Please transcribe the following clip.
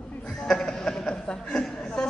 Ça,